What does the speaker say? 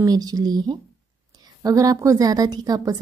मिर्च ली है। अगर आपको ज़्यादा तीखा पसंद।